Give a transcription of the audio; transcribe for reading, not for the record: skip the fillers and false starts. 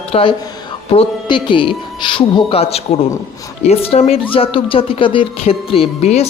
যাত্রায় প্রত্যেকে শুভ কাজ করুন। ইসলামের জাতক জাতিকাদের ক্ষেত্রে বেশ।